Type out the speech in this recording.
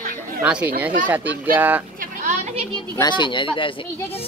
Nasinya sisa tiga. Nasinya tidak sih.